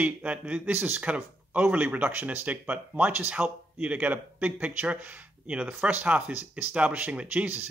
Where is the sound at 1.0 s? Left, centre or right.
Right.